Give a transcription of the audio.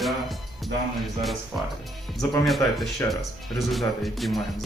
Для даної зараз фарби. Запам'ятайте ще раз результати, які маємо.